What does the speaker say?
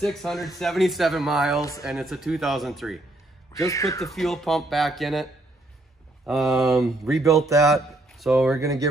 677 miles, and it's a 2003. Just put the fuel pump back in it. Rebuilt that. So we're gonna give